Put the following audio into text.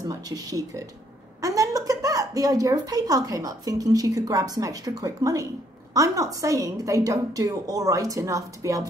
Much as she could. And then look at that, the idea of PayPal came up, thinking she could grab some extra quick money. I'm not saying they don't do all right enough to be able